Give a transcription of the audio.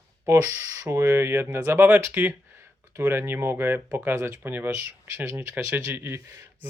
Poszły jedne zabaweczki, które nie mogę pokazać, ponieważ księżniczka siedzi i